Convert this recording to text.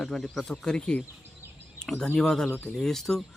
ప్రతి ఒక్కరికి ధన్యవాదాలు తెలియజేస్తూ.